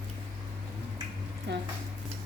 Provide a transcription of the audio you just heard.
ฮะ